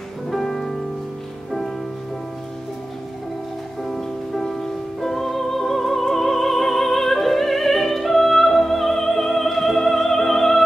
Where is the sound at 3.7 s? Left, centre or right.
Centre.